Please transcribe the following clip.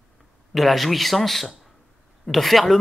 De la jouissance de faire le